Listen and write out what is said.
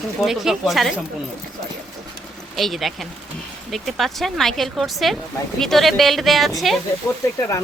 দেখি, ছাড়েন। সম্পূর্ণ। এই যে দেখেন, দেখতে পাচ্ছেন মাইকেল কোর্সের ভিতরে বেল্ট দেয়া আছে। প্রত্যেকটা।